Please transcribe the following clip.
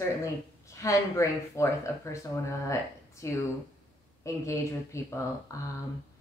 Certainly can bring forth a persona to engage with people.